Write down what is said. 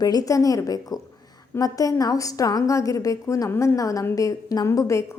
ಬೆಳಿತಾನೆ ಇರಬೇಕು. ಮತ್ತು ನಾವು ಸ್ಟ್ರಾಂಗ್ ಆಗಿರಬೇಕು, ನಮ್ಮನ್ನು ನಾವು ನಂಬಬೇಕು.